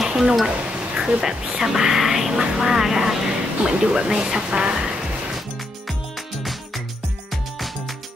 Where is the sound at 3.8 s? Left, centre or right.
Right.